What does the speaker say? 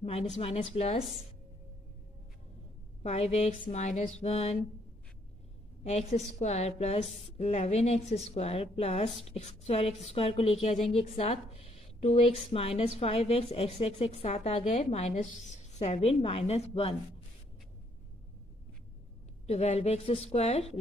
Minus minus plus 5x minus 1 x square plus 11x square plus x square x square को लेके आ जाएंगे एक साथ, 2x minus 5x x x एक साथ आ गए, minus 7 minus 1 12x square।